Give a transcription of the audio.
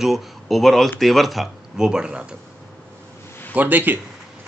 जो ओवरऑल तेवर था वो बढ़ रहा था। और देखिए,